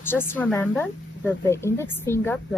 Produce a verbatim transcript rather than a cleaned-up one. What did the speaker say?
Just remember that the index finger